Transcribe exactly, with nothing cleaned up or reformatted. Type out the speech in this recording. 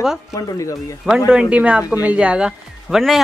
One twenty का भैया, one twenty में आपको मिल जाएगा। वरना।